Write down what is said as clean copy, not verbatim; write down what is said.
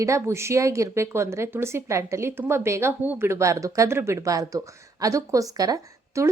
ಗಿಡ ಬುಷಿಯಾಗಿರಬೇಕು ಅಂದರೆ ತುಳಸಿ ಪ್ಲ್ಯಾಂಟಲ್ಲಿ ತುಂಬ ಬೇಗ ಹೂ ಬಿಡಬಾರ್ದು, ಕದ್ರು ಬಿಡಬಾರ್ದು. ಅದಕ್ಕೋಸ್ಕರ.